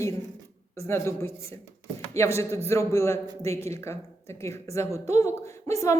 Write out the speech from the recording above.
Знадобиться. Я вже тут зробила декілька таких заготовок. Ми з вами.